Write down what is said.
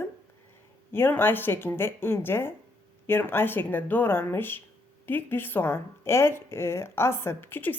Yarım ay şeklinde ince, yarım ay şeklinde doğranmış büyük bir soğan. Eğer azsa küçük.